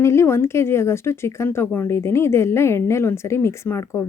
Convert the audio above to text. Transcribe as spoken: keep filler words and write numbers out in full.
ಇಲ್ಲಿ ಒಂದು K G ಆಗಷ್ಟು chicken ತೊಗೊಂಡಿದ್ದೀನಿ. ಇದೆಲ್ಲ ಎಣ್ಣೆಲಿ ಒಂದ್ಸರಿ ಮಿಕ್ಸ್ ಮಾಡ್ಕೋ.